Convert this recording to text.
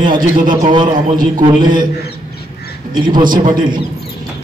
Ajitdada Pawar, Amolji Kolhe, Dilip Walse Patil.